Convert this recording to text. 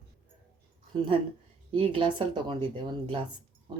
ನಾನು ಈ ಗ್ಲಾಸಲ್ಲಿ ತೊಗೊಂಡಿದ್ದೆ, ಒಂದು ಗ್ಲಾಸ್.